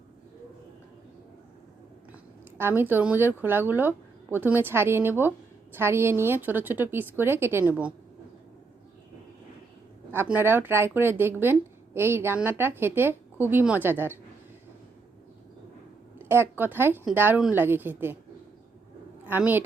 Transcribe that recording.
আমি তরমুজের খোলাগুলো প্রথমে ছাড়িয়ে নেব, ছাড়িয়ে নিয়ে ছোট ছোট পিস করে কেটে নেব। আপনারাও ট্রাই করে দেখবেন, এই রান্নাটা খেতে খুবই মজাদার, এক কথায় দারুণ লাগে খেতে। আমি।